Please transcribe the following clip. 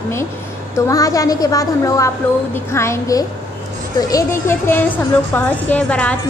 में। तो वहाँ जाने के बाद हम लोग आप लोग दिखाएंगे। तो ये देखिए फ्रेंड्स, हम लोग पहुँच गए बारात।